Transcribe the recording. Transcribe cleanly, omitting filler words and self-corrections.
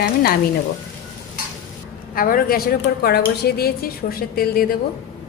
আমি নামিয়ে নেব। আবারও গ্যাসের ওপর কড়া বসিয়ে দিয়েছি, সর্ষের তেল দিয়ে দেবো।